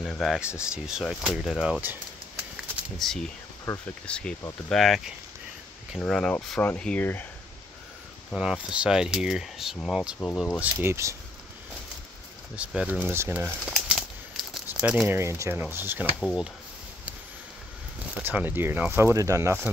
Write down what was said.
Have access to, so I cleared it out. You can see perfect escape out the back. I can run out front here, run off the side here, some multiple little escapes. This bedroom is gonna, this bedding area in general is just gonna hold a ton of deer. Now, if I would have done nothing,